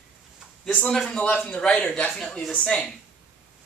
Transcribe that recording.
This limit from the left and the right are definitely the same.